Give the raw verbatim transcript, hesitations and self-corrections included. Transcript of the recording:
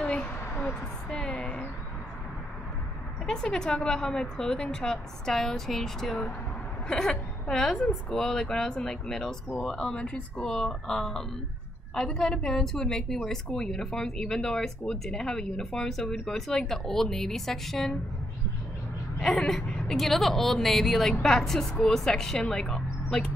Really know what to say. I guess I could talk about how my clothing ch- style changed too. When I was in school, like when I was in like middle school, elementary school, um, I had the kind of parents who would make me wear school uniforms even though our school didn't have a uniform, so we'd go to like the Old Navy section. And like, you know the Old Navy like back to school section, like like.